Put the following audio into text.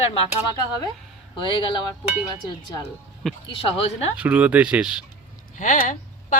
আর মাখা মাখা হবে, হয়ে গেল আমার পুঁটি মাছের ঝাল। কি সহজ না? শুরু হতে শেষ। হ্যাঁ।